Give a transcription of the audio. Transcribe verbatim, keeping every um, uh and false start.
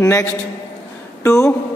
Next, two.